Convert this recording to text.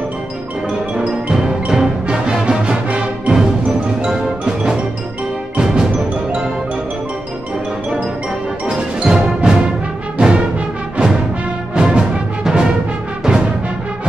(no speech)